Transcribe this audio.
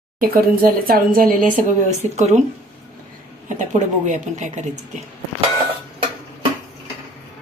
हे करून झाले, चाळून झालेलं आहे सगळं व्यवस्थित करून. आता पुढे बघूया आपण काय करायचं ते.